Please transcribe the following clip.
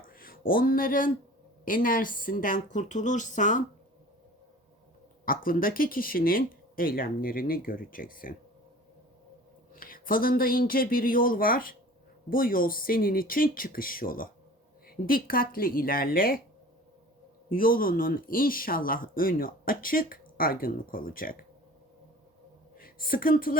Onların enerjisinden kurtulursan aklındaki kişinin eylemlerini göreceksin. Falında ince bir yol var. Bu yol senin için çıkış yolu. Dikkatli ilerle. Yolunun inşallah önü açık, aydınlık olacak. Sıkıntılı.